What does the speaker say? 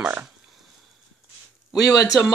We went to